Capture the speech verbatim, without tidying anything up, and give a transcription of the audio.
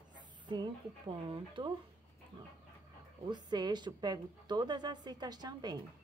Cinco pontos. O sexto, pego todas as fitas também.